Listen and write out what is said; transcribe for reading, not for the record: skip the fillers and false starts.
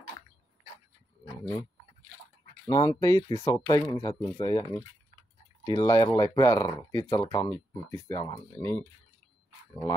Nah, ini nanti disoting ini sahabat bonsai ya, ini di layar lebar di channel kami Budi Setiawan. Ini.